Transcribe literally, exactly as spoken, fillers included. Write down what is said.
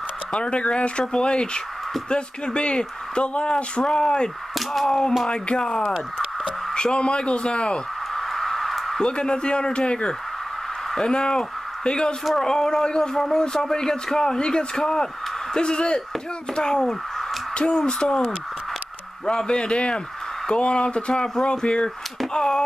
Undertaker has Triple H. This could be the last ride. Oh my God. Shawn Michaels now looking at the Undertaker. And now he goes for, oh no, he goes for a moonsault, but he gets caught. He gets caught. This is it. Tombstone. Tombstone. Rob Van Dam going off the top rope here. Oh.